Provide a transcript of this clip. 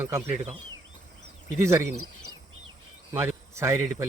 కంప్లీట్గా ఇది జరిగింది. మాది సాయిరెడ్డిపల్లి.